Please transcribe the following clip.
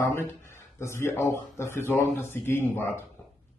Damit, dass wir auch dafür sorgen, dass die Gegenwart.